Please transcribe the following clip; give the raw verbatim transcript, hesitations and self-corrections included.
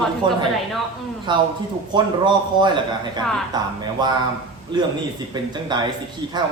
ถึงกับอะไรเนาะอืม เท่าที่ทุกคนรอคอยแล้วก็ให้การติดตามแม้ว่าเรื่องนี้สิเป็นจังใดสิขี้ข้า